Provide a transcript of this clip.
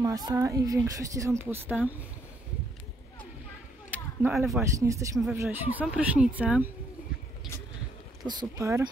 Masa i w większości są puste. No ale właśnie, jesteśmy we wrześniu. Są prysznice. To super.